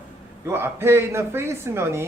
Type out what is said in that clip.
요 앞에 있는 페이스면이.